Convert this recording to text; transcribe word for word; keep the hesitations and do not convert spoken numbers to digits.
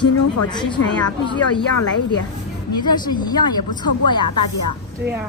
品种好齐全呀，必须要一样来一点。你这是一样也不错过呀，大姐。对呀。